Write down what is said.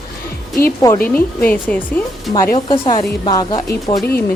ఈ పొడిని వేసేసి మరి ఒక్కసారి బాగా ఈ పొడి.